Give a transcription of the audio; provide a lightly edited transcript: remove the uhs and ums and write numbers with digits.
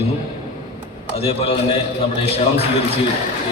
അതേപോലെ തന്നെ നമ്മുടെ ക്ഷണം സ്വീകരിച്ച്.